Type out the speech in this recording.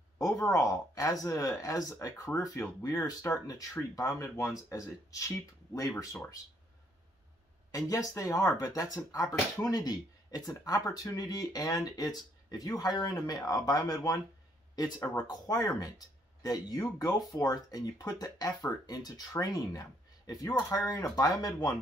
Overall, as a career field, we are starting to treat Biomed 1s as a cheap labor source. And yes, they are, but that's an opportunity. It's an opportunity, and it's, if you hire in a Biomed 1, it's a requirement that you go forth and you put the effort into training them. If you are hiring a Biomed 1